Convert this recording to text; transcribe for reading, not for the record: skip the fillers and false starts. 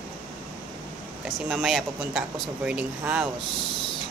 Kasi mamaya pupunta ako sa boarding house.